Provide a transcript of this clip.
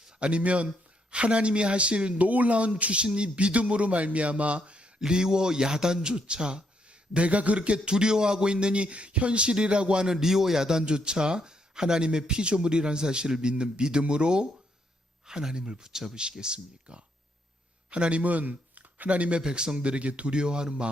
아니면 하나님이 하실 놀라운 주신 이 믿음으로 말미암아 리워야단조차, 내가 그렇게 두려워하고 있는 이 현실이라고 하는 리워야단조차 하나님의 피조물이라는 사실을 믿는 믿음으로 하나님을 붙잡으시겠습니까? 하나님은 하나님의 백성들에게 두려워하는 마음